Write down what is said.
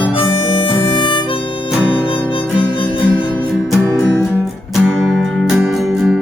(no speech)